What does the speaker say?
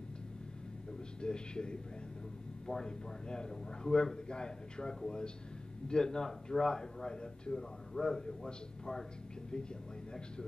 It was disc shaped, and Barney Barnett, or whoever the guy in the truck was, did not drive right up to it on a road. It wasn't parked conveniently next to